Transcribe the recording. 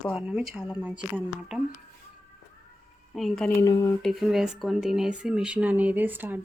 పౌర్ణమి చాలా మంచిదన్నమాట. ఇంకా నేను టిఫిన్ వేసుకొని తినేసి మిషన్ అనేది స్టార్ట్.